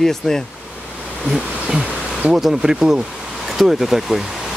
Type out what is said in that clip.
Интересные. Вот он приплыл. Кто это такой?